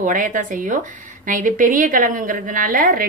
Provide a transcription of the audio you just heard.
உடையத்தான் செய்யும். நான் இது பெரிய கிழங்குங்கிறதுனால